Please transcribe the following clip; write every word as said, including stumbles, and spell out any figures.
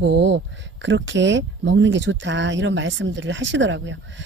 그렇게 먹는 게 좋다, 이런 말씀들을 하시더라고요.